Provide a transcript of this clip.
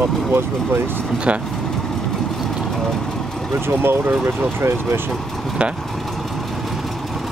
It was replaced. Okay. Original motor, original transmission. Okay.